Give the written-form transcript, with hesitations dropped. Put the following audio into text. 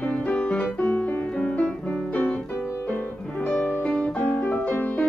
(no speech)